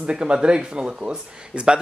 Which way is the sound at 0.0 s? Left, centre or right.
Right.